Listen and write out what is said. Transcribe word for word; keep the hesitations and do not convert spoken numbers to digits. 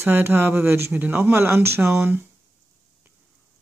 Zeit habe, werde ich mir den auch mal anschauen.